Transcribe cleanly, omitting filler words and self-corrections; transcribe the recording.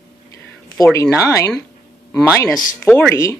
49 minus 40